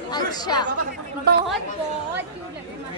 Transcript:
अच्छा, बहुत बहुत क्यूट लग रहे हैं।